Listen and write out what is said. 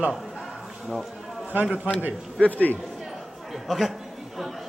No. 120. 50. Okay.